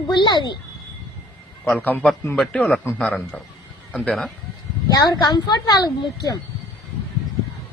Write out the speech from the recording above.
అది. వాళ్ళ కంఫర్ట్ని బట్టి వాళ్ళు అట్టుంటున్నారంటారు, అంతేనా? ఎవరి కంఫర్ట్ వాళ్ళకి ముఖ్యం.